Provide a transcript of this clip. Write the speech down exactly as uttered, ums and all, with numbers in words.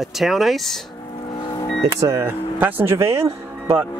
A TownAce. It's a passenger van, but